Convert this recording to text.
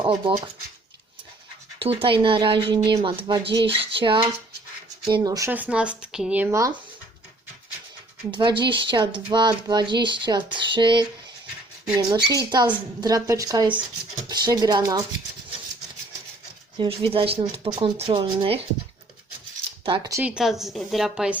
Obok. Tutaj na razie nie ma 20. Nie no, 16 nie ma. 22, 23. Nie no, czyli ta drapeczka jest przegrana. Już widać no po kontrolnych. Tak, czyli ta drapa jest.